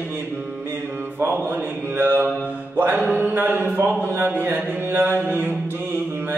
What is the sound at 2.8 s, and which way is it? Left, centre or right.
Music, right.